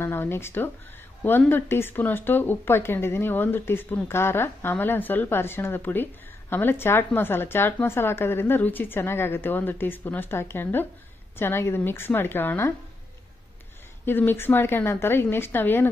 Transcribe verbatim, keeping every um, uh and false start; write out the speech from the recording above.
ನಾವು ನೆಕ್ಸ್ಟು ಒಂದು ಟೀ ಸ್ಪೂನಷ್ಟು ಉಪ್ಪು ಹಾಕೊಂಡಿದ್ದೀನಿ, ಒಂದು ಟೀ ಸ್ಪೂನ್ ಖಾರ, ಆಮೇಲೆ ಒಂದು ಸ್ವಲ್ಪ ಅರಿಶಿಣದ ಪುಡಿ, ಆಮೇಲೆ ಚಾಟ್ ಮಸಾಲ. ಚಾಟ್ ಮಸಾಲ ಹಾಕೋದ್ರಿಂದ ರುಚಿ ಚೆನ್ನಾಗಾಗುತ್ತೆ. ಒಂದು ಟೀ ಸ್ಪೂನಷ್ಟು ಹಾಕ್ಕೊಂಡು ಚೆನ್ನಾಗಿ ಇದು ಮಿಕ್ಸ್ ಮಾಡ್ಕೊಳ್ಳೋಣ. ಇದು ಮಿಕ್ಸ್ ಮಾಡ್ಕೊಂಡ ನಂತರ ಈಗ ನೆಕ್ಸ್ಟ್ ನಾವೇನು.